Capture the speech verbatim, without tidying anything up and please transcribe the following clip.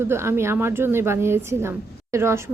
শুধু আমি আমার জন্যই বানিয়েছিলাম। রস।